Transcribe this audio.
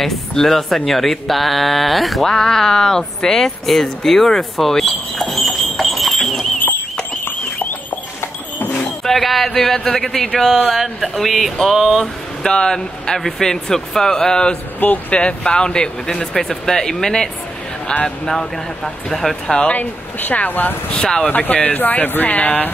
Nice little señorita. Wow, this is beautiful. So guys, we went to the cathedral and we all done everything, took photos, booked it, found it within the space of 30 minutes. And now we're gonna head back to the hotel. And shower. Shower because Sabrina